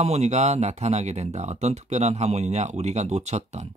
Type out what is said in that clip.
하모니가 나타나게 된다. 어떤 특별한 하모니냐? 우리가 놓쳤던.